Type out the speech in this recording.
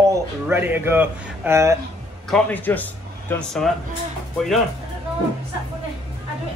All ready to go. Courtney's just done something. What are you doing? I don't know. Is that funny? I do it.